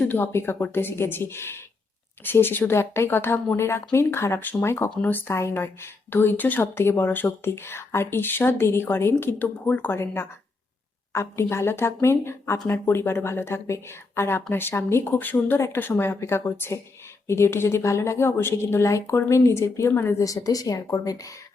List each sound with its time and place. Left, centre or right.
0.1 s speech: left
11.1 s speech: left
19.9 s speech: left
20.1 s a woman's voice: left